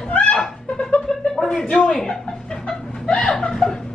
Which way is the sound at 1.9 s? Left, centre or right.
Left.